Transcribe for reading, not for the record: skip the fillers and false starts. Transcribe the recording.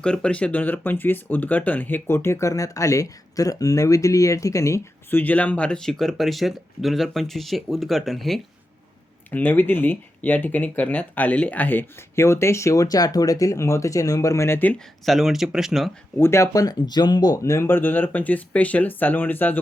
शिखर परिषद 2025 उद्घाटन हे कोठे करण्यात आले? तर नवी दिल्ली या ठिकाणी सुजलाम भारत शिखर परिषद 2025चे उद्घाटन हे नवी दिल्ली या ठिकाणी करण्यात आलेले आहे. हे होते शेवटच्या आठवड्यातील महत्त्वाचे नोव्हेंबर महिन्यातील चालू प्रश्न. उद्या आपण jumbo November 2025 special चालू जो.